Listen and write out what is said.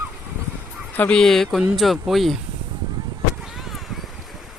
அப்படியே கொஞ்சம் போய்.